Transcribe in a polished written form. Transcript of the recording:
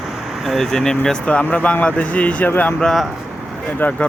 এই যে নিম গাছ, তো আমরা বাংলাদেশি হিসাবে আমরা এটা।